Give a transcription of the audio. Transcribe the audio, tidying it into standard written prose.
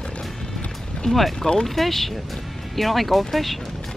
What, goldfish? Yeah. You don't like goldfish?